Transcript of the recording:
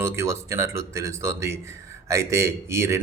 వచ్చినట్లు తెలుస్తోంది. అయితే ఈ రెండు.